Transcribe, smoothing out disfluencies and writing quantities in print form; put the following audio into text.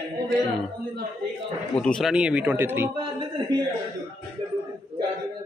वो दूसरा नहीं है V23।